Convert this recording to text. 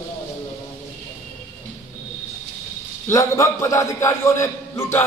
लगभग पदाधिकारियों ने लूटा।